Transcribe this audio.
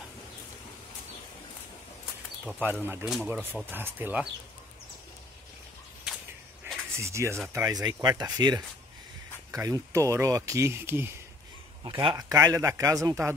Tô aparando a grama, agora falta rastelar. Esses dias atrás aí, quarta-feira, caiu um toró aqui que a calha da casa não tava